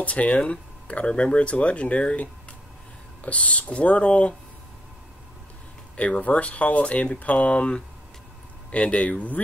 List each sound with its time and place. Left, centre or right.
0.0 s speech: left
5.9 s speech: left